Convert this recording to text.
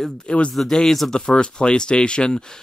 It was the days of the first PlayStation.